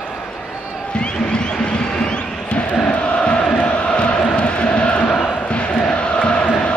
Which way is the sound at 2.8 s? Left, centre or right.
Left.